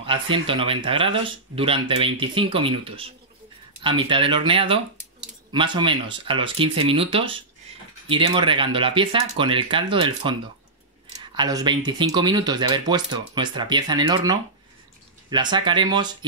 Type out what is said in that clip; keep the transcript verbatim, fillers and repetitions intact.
A ciento noventa grados durante veinticinco minutos. A mitad del horneado, más o menos a los quince minutos, iremos regando la pieza con el caldo del fondo. A los veinticinco minutos de haber puesto nuestra pieza en el horno, la sacaremos y